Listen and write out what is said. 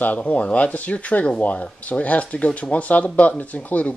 Side of the horn, right? This is your trigger wire. So it has to go to one side of the button. It's included.